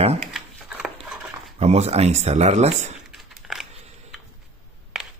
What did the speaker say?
Vamos a instalarlas.